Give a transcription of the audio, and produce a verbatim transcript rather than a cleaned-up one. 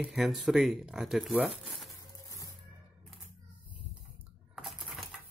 Handsfree ada dua.